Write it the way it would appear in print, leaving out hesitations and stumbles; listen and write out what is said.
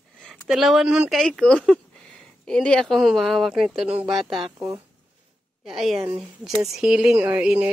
Talawan man kay ko. Hindi ako humawak nito nung bata ko. Kaya ayan, just healing our inner